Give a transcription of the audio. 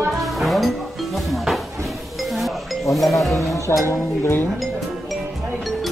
Ayan, mas na. On na natin yung siya yung green.